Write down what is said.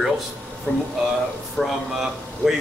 From way.